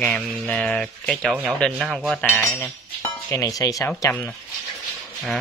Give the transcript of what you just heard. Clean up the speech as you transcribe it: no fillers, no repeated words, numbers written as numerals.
Ngàm cái chỗ nhổ đinh nó không có tà nha anh em. Cây này xây 600 nè.